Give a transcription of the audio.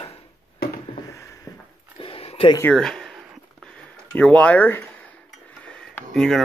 Take your wire and you're going to